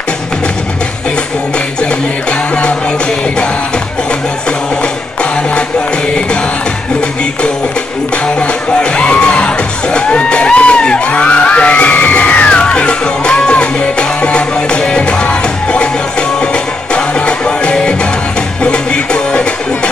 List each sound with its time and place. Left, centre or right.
8.4 s music: left
12.4 s music: centre